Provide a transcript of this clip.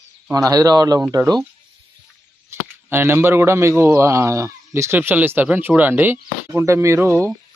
మన హైదరాబాద్లో ఉంటాడు. ఆయన నెంబర్ కూడా మీకు డిస్క్రిప్షన్లో ఇస్తారు ఫ్రెండ్స్, చూడండి. అనుకుంటే మీరు.